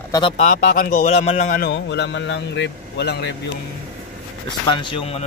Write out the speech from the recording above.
Aapakan ko, wala man lang ano, wala man lang rev, walang rev yung response yung ano.